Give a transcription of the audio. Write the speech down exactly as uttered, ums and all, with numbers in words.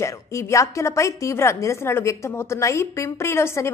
ఈ వ్యాఖ్యలపై తీవ్ర నిరసనలు వ్యక్తమవుతున్నాయి. పింప్రిలో శనివారం.